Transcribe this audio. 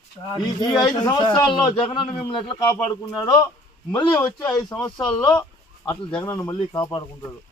ఈ 5 సంవత్సరాల్లో జగనన్న మిమ్మల్ని ఎట్లా కాపాడుకున్నాడో మళ్ళీ వచ్చే 5 సంవత్సరాల్లో అట్లా జగనన్న మళ్ళీ కాపాడుకుంటాడు.